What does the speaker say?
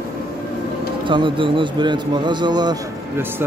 Tanıdığınız brend mağazalar, restoran.